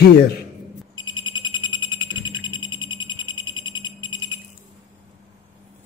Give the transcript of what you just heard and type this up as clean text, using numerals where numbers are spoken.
Here.